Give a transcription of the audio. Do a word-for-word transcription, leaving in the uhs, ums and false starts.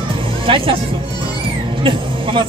Gleich lass es so. Mach mal.